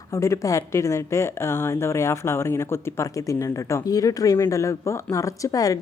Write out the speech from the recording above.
അവിടെ ഒരു പാരറ്റ് ഇരുന്നിട്ട് എന്താ പറയുക, ആ ഫ്ലവർ ഇങ്ങനെ കൊത്തിപ്പറക്കി തിന്നുന്നുണ്ട് കേട്ടോ. ഈ ഒരു ട്രീ ഉണ്ടല്ലോ ഇപ്പോൾ നിറച്ച് പാരറ്റ്.